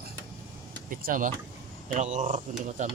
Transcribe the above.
Pizza ba? Pero hindi macam.